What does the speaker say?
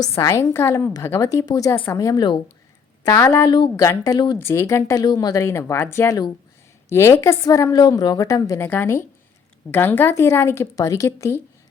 సాయంకాలం భగవతీ పూజా సమయంలో తాళాలు, గంటలు, జేగంటలు మొదలైన వాద్యాలు ఏకస్వరంలో మ్రోగటం వినగానే గంగా తీరానికి పరుగెత్తి